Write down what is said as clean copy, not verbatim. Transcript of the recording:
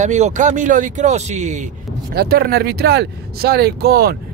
Amigo Camilo Di Croci. La terna arbitral sale con